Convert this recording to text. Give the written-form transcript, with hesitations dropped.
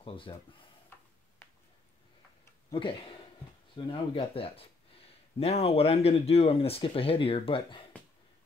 Close that. Okay, so now we got that. Now what I'm going to do, I'm going to skip ahead here, but